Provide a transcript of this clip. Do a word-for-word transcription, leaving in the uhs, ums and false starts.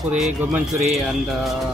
Puri, gobi manchuri and.